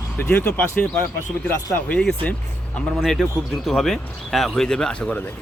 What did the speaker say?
তো যেহেতু পার্শ্ববর্তী রাস্তা হয়ে গেছে, আমার মনে হয় এটাও খুব দ্রুতভাবে হয়ে যাবে আশা করা যায়।